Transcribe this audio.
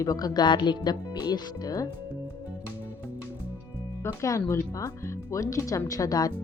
ಬೊಕ garlic the paste. ಬೊಕ ಯಾನ್ ಮುಲ್ಪ ಒಂಜಿ ಚಮಚದಾತ್.